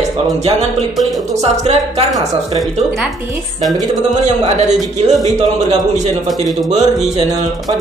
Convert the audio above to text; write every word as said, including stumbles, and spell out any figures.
Tolong jangan pelit-pelit untuk subscribe karena subscribe itu gratis. Dan bagi teman-teman yang ada rezeki lebih, tolong bergabung di channel Fatir YouTuber, di channel apa?